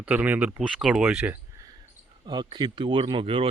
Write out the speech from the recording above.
ખેતરની અંદર પુષ્કળ હોય છે. આખી તુવરનો ઘેરો.